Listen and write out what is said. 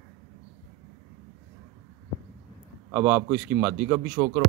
अब आपको इसकी मादी का भी शौक करो।